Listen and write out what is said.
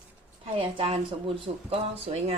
ไพ่อาจารย์สมบูรณ์สุขก็สวยงาม